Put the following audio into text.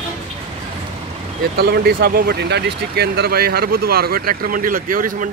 ये तलवंडी साबो बठिंडा डिस्ट्रिक्ट के अंदर भाई हर बुधवार को ट्रैक्टर मंडी लगती है और इस मंडी।